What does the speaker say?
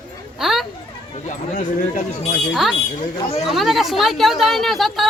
হ্যাঁ হ্যাঁ? আমাদেরকে সময় কেউ দেয় না, সব।